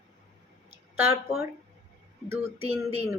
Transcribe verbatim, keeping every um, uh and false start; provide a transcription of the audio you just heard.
তারপর দু তিন দিন।